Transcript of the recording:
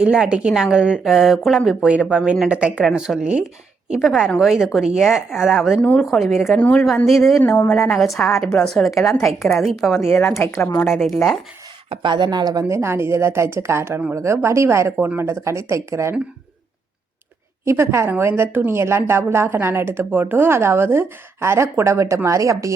இல்லாட்டிக்கு நாங்கள் குழம்பி போயிருப்போம் என்னென்ன தைக்கிறேன்னு சொல்லி. இப்போ பாருங்க, இதுக்குரிய அதாவது நூல் கொழுவி இருக்கிற நூல் வந்து இது நார்மலாக நாங்கள் சாரி ப்ளவுஸ்களுக்கெல்லாம் தைக்கிறது. இப்போ வந்து இதெல்லாம் தைக்கிற மாடல் இல்லை. அப்போ அதனால் வந்து நான் இதெல்லாம் தைச்சு காட்டுறேன் உங்களுக்கு. வடிவாக இருக்கணுன்றதுக்காண்டி தைக்கிறேன். இப்போ பாருங்க, இந்த துணியெல்லாம் டபுளாக நான் எடுத்து போட்டு, அதாவது அரை குடை வெட்டு மாதிரி அப்படியே.